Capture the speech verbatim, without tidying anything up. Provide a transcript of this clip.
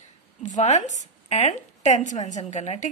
Ones and tens mention करना है, ठीक।